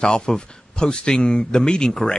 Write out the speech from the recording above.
Off of posting the meeting correctly.